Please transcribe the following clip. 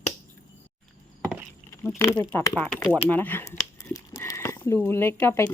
เมื่อกี้ไปตัดปากขวดมานะคะ รูเล็กก็ไป